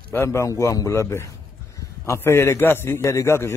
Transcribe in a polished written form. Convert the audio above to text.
Bamba Ngouamboulabe. Enfin, il y a des gars que je